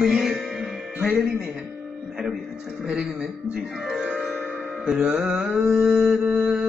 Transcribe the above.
तो ये भैरवी में है। भैरवी, अच्छा। भैरवी में। जी जी। र।